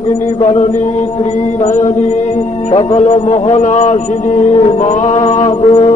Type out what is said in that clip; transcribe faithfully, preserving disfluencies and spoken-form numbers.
বরণী ত্রিনয়নী সকল মোহনাশিনী মা গো।